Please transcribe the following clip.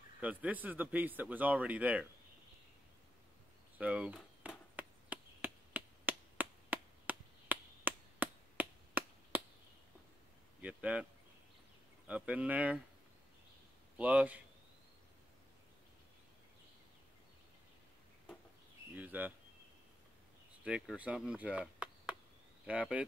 Because this is the piece that was already there. So get that up in there, flush. Use a stick or something to tap it.